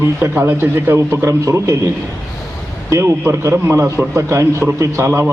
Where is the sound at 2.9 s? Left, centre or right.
Right.